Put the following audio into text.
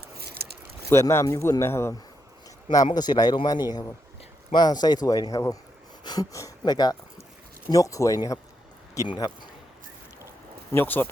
เปิดน้ำอยู่พุ่นนะครับผม น้ำมันก็สิไหลลงมานี่ครับผม มาใส่ถ้วยนี่ครับผม แล้วก็ ยกถ้วยนี่ครับ กินครับ ยกซด